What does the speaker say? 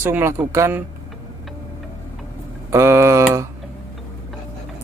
Langsung melakukan.